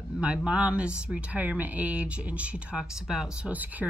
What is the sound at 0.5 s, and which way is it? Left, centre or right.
Speech, right.